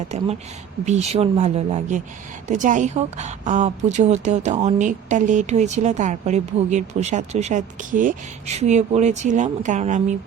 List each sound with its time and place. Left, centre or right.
0.9 s a woman's voice: right